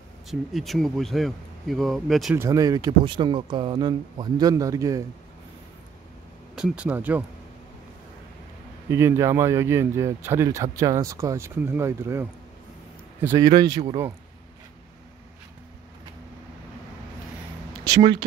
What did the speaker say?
지금 이 친구 보세요. 이거 며칠 전에 이렇게 보시던 것과는 완전 다르게 튼튼하죠. 이게 이제 아마 여기에 이제 자리를 잡지 않았을까 싶은 생각이 들어요. 그래서 이런 식으로 심을 게.